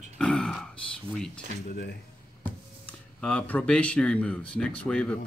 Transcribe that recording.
Sweet. From today. Probationary moves. Next wave of